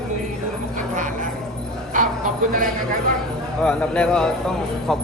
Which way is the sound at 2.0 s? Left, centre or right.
Right.